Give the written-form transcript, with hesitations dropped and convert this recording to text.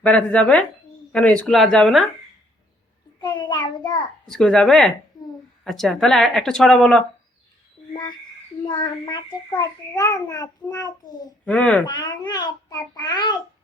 বেড়াতে যাবে? কেন, স্কুলে আর যাবে না? স্কুলে যাবে? আচ্ছা, তাহলে একটা ছড়া বলো। হুম।